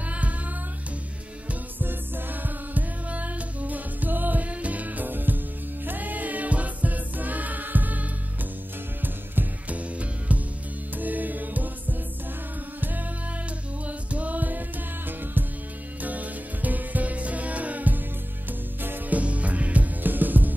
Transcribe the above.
What's that sound? Everybody look at what's going down. Hey, what's that sound? Hey, what's that sound? Everybody look at what's going down. What's that sound?